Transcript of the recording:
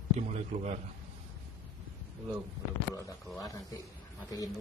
Dimulai keluar. Belum, kalau udah keluar nanti matiin dulu.